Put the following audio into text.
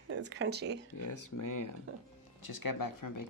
It's crunchy. Yes, ma'am. Just got back from vacation.